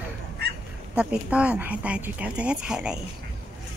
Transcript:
特別多人係帶住狗仔一齊嚟。